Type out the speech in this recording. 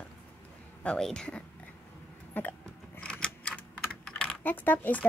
Oh wait. Okay. Next up is the